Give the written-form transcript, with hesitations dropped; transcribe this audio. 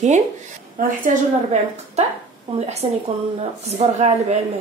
غنحتاجو للربيع مقطع، ومن الأحسن يكون قزبر غالب على.